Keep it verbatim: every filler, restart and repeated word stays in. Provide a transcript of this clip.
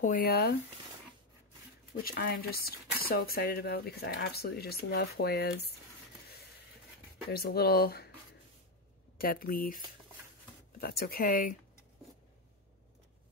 Hoya, which I'm just so excited about because I absolutely just love Hoyas. There's a little dead leaf, but that's okay.